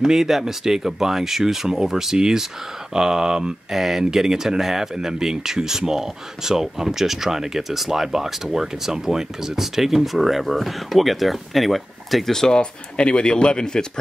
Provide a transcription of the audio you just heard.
Made that mistake of buying shoes from overseas and getting a 10.5 and then being too small. So I'm just trying to get this slide box to work at some point because it's taking forever. We'll get there. Anyway, take this off. Anyway, the 11 fits